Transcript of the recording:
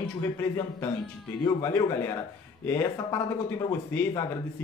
O representante, entendeu? Valeu, galera. É essa parada que eu tenho pra vocês, agradecer.